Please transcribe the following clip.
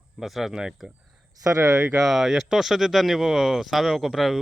Basavaraj Naik sir, ಈಗ ಎಷ್ಟು ವರ್ಷದಿಂದ ನೀವು ಸಾವಯವ ಗೊಬ್ಬರ?